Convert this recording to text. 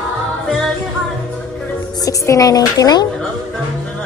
69.99.